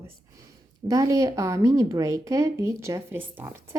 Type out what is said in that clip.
Далі Mini Breaker від Jeffree Star. Це